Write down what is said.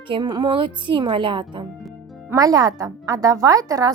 Молодці, малята. Малята, а давайте разом.